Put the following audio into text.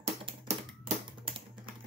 (no speech)